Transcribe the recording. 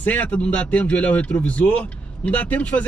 Seta, não dá tempo de olhar o retrovisor, não dá tempo de fazer.